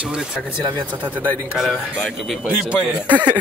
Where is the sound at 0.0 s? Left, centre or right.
Centre.